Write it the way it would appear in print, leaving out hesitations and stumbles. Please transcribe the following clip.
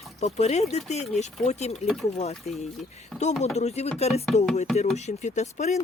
Попередити, ніж потім лікувати її. Тому, друзі, використовуйте розчин фітоспорин.